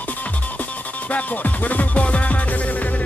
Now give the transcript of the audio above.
Bad boy, with a rude boy,